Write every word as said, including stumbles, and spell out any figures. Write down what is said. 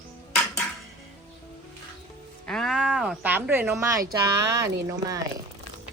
อ้าว ตามด้วยหน่อไม้จ้า นี่หน่อไม้